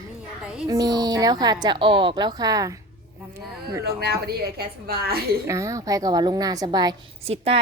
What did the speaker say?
มีแล้วค่ะ จะออกแล้วค่ะ ลงนาพอดีเลยแค่สบาย อ้าวไผก็ว่าลงนาสบายสิตาย.